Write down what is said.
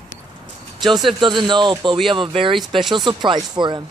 Joseph doesn't know, but we have a very special surprise for him.